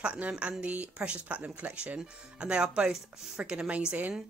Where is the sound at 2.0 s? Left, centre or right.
Centre.